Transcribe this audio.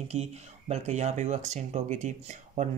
की, बल्कि यहाँ पे वो एक्सटिंक्ट हो गई थी। और।